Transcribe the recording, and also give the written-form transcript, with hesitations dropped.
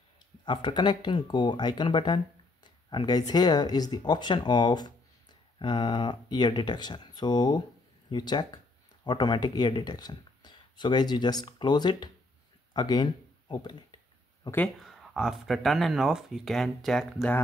After connecting, go icon button, and guys, here is the option of ear detection. So you check automatic ear detection. So guys, you just close it, again open it. Okay, after turn and off, you can check the